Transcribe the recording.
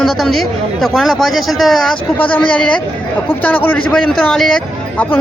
दातामध्ये. तर कोणाला पाहिजे असेल तर आज खूप बाजारामध्ये आलेले आहेत. खूप चांगल्या क्वालिटीचे बैल मित्रांनो आलेले आहेत. आपण.